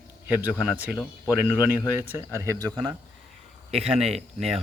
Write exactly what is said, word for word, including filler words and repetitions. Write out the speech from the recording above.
হেফজোখানা ছিল, পরে নুরানি হয়েছে আর হেফজোখানা এখানে নেওয়া।